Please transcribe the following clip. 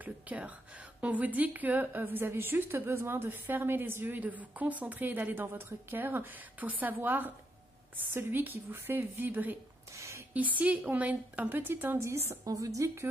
Le cœur. On vous dit que vous avez juste besoin de fermer les yeux et de vous concentrer et d'aller dans votre cœur pour savoir celui qui vous fait vibrer. Ici, on a un petit indice. On vous dit que